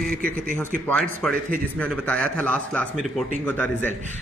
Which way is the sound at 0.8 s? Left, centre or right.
Centre.